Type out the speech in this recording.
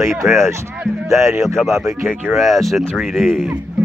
Pissed. Then he'll come up and kick your ass in 3D.